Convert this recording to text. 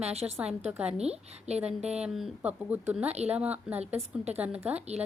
Masher సాయంతో కానీ లేదంటే పప్పు గుత్తున్న ఇలా నలిపేసుకుంటే కనుక ఇలా.